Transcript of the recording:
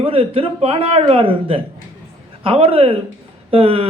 இவர் திருப்பாணாழ்வார் இருந்தார். அவர்.